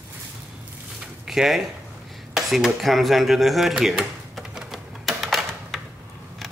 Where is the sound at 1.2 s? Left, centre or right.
Centre.